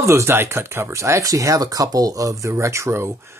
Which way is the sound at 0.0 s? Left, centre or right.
Right.